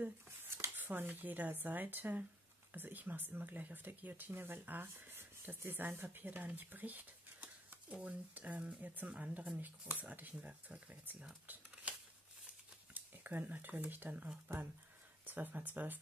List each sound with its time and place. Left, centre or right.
0.7 s speech: right
12.9 s speech: right